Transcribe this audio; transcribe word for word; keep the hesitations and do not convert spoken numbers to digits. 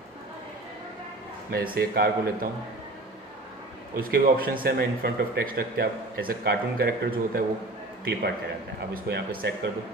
मैं जैसे कार को लेता हूँ, उसके भी ऑप्शन है, मैं in front of text रख के आप as a cartoon character जो होता है वो क्लिप आर्ट कहलाता है। आप इसको यहाँ पे सेट कर दो।